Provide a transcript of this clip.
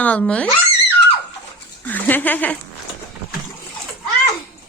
Almış.